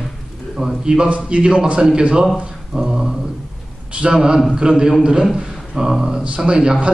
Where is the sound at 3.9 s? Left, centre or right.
Right; by 6.2 s centre.